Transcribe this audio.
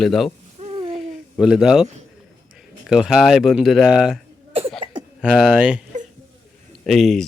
বলে দাও, বলে দাও, হাই বন্ধুরা, হাই। এই।